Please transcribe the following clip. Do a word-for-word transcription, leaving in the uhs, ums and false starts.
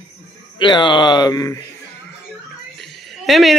Um, I mean,